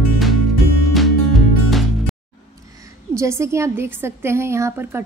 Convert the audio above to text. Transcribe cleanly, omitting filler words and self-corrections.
जैसे कि आप देख सकते हैं यहाँ पर।